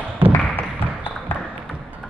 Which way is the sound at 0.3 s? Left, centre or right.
Left.